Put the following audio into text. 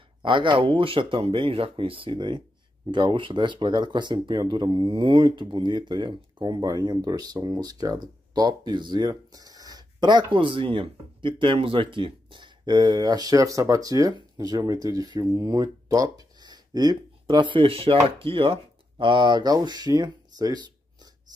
A Gaúcha também, já conhecida aí. Gaúcha 10 polegadas com essa empunhadura muito bonita aí, ó, com bainha, dorsão mosqueado, topzera. Pra cozinha, que temos aqui a Chef Sabatier, geometria de fio muito top. E para fechar aqui, ó, a Gauchinha, 6.